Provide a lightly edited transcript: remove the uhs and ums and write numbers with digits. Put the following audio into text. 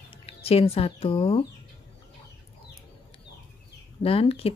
Chain 1 dan kita